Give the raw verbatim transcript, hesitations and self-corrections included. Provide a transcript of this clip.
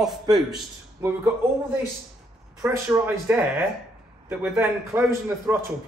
Off boost, where we've got all this pressurized air that we're then closing the throttle.